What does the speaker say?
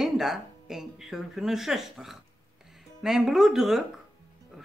Linda 1,67. Mijn bloeddruk.